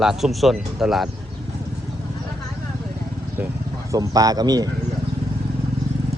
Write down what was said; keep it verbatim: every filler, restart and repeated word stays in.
ลาดชุมชนตลาด เออสมปลาก็มี